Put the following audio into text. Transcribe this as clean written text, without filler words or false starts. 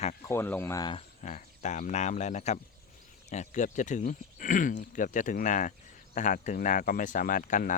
หักโค่นลงมา ตามน้ำแล้วนะครับ เกือบจะถึง เกือบจะถึงนาถ้าหากถึงนาก็ไม่สามารถกั้นน้ำ